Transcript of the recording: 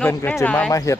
เพิ่นก็สิมาเฮ็ด